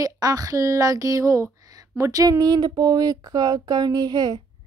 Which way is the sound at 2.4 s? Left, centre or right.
Right.